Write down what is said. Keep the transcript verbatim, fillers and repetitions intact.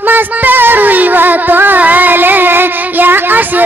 مصدر الوطالة يا.